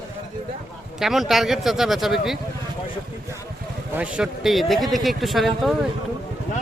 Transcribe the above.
কেমন টার্গেট চাচা বেচা বিক্রি? 65। দেখি দেখি একটু সরেন তো একটু।